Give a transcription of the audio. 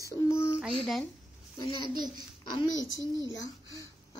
Semua. Are you done? Mana ada? Ambil sini lah.